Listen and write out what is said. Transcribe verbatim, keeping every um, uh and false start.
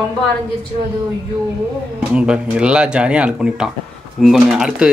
ரொம்ப அரைஞ்சிருச்சு அது. ஐயோ, எல்லா ஜாரியும் அழுக்கு பண்ணிவிட்டான். இங்கே ஒன்று அடுத்து.